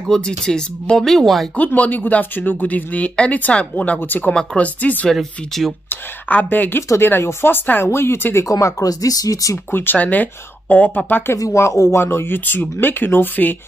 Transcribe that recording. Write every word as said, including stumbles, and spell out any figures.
Go details. But meanwhile, good morning, good afternoon, good evening. Anytime una go take come across this very video. I beg, if today na your first time when you take they come across this YouTube Queen channel or Papa Kevin one oh one on YouTube, make you no fail.